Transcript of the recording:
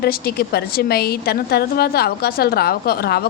ఇండస్ట్రీకి పరిచయం అయ్యి తన తర్వాత అవకాశాలు రావ.